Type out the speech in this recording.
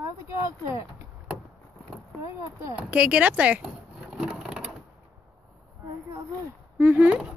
I have to get up there. I got there. Okay, get up there. I got there. Mm-hmm.